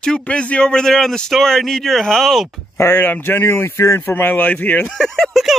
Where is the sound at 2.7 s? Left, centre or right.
Left.